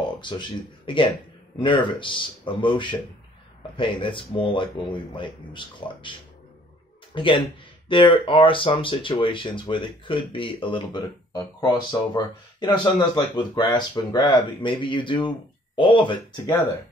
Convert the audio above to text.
So she, again, nervous, emotion, pain. That's more like when we might use clutch. Again, there are some situations where there could be a little bit of a crossover. You know, sometimes like with grasp and grab, maybe you do all of it together.